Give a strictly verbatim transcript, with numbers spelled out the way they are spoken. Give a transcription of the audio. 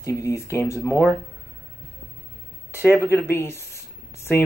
D V Ds, games, and more. Today we're gonna be seeing